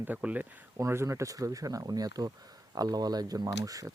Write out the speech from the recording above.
চিন্তা করলে ওনার জন্য একটা ছোট বিষয় না, উনি এত আল্লাহওয়ালা একজন মানুষ, এত।